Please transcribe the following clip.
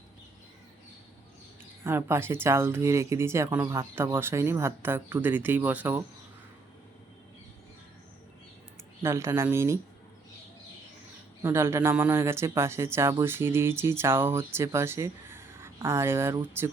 আর পাশে চাল ধুয়ে রেখে দিয়েছি, এখনও ভাতটা বসাইনি, ভাতটা একটু দেরিতেই বসাবো। ডালটা নামিয়ে নিই। ডালটা নামানো হয়ে গেছে, পাশে চা বসিয়ে দিয়েছি, চাও হচ্ছে পাশে। আর এবার উচ্ছে।